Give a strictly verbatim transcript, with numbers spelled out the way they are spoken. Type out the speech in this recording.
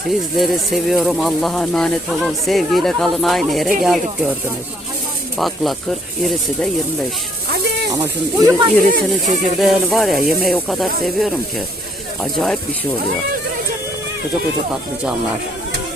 Sizleri seviyorum. Allah'a emanet olun. Sevgiyle kalın. Aynı yere geldik gördünüz. Bakla kırk, irisi de yirmi beş. Ama şimdi iri, irisinin çekirdeğini var ya, yemeği o kadar seviyorum ki. Acayip bir şey oluyor. Koca koca patlıcanlar.